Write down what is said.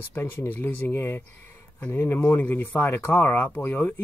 Suspension is losing air, and then in the morning when you fire the car up, or you're